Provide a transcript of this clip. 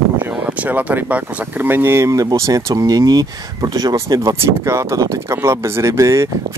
Že ona přejela ta ryba jako za krmením, nebo se něco mění, protože vlastně 20 ta doteďka byla bez ryby.